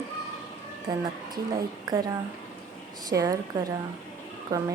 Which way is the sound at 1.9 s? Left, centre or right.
Centre.